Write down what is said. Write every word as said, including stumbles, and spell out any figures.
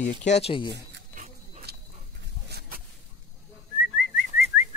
ये क्या चाहिए?